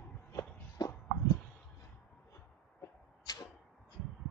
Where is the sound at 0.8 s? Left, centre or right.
Left.